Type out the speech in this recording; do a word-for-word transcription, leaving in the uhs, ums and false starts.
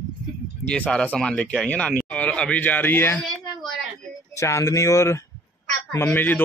ये सारा सामान लेके आई है नानी। और अभी जा रही है चांदनी और मम्मी जी।